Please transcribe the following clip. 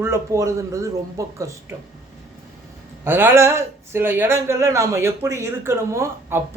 உள்ளே போகிறதுன்றது ரொம்ப கஷ்டம். அதனால் சில இடங்களில் நாம் எப்படி இருக்கணுமோ.